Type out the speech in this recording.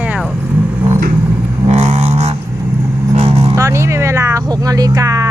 ว ตอนนี้เป็นเวลา6นาฬิกา